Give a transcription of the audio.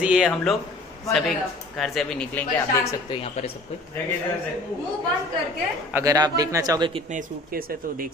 ये हम लोग सभी घर से अभी निकलेंगे। आप देख सकते हो यहाँ पर है सब कुछ। मुंह बंद करके। अगर आप देखना चाहोगे कितने सूटकेस है तो देख।